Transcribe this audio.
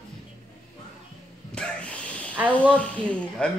I love you. I